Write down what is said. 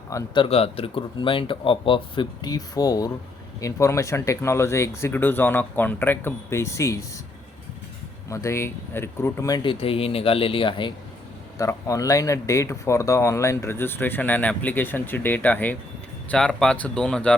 अंतर्गत recruitment of a 54 information technology executive on a contract basis मध्ये recruitment इथे ही निघालेली आहे. तर online date for the online registration and ॲप्लिकेशनची date आहे 4/5/2000.